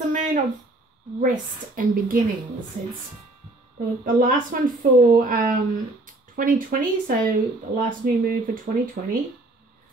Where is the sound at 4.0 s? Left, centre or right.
Right.